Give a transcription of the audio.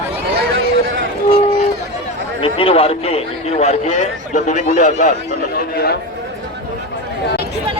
नितीन वारके, नितीन वारके, जर तुम्ही कुठे असाल तर लक्षात घ्या.